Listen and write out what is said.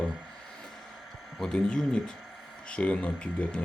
Один юніт, ширина пів.